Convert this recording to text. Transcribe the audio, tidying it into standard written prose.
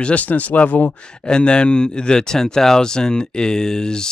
Resistance level, and then the 10,000 is